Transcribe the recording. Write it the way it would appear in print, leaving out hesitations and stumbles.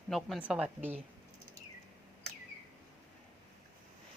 นกมันสวัสดี